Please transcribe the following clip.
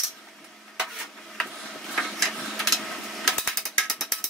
(no speech)